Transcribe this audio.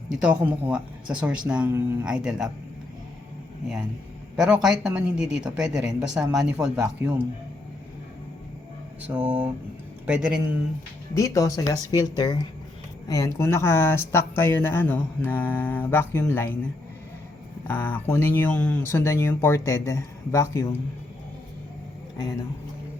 Dito ako kumukuha sa source ng idle up. Ayan. Pero kahit naman hindi dito, pwede rin. Basta manifold vacuum. So, pwede rin dito sa gas filter. Ayan, kung naka-stock kayo na ano, na vacuum line, kunin niyo yung, sundan niyo yung ported vacuum. Ayan o.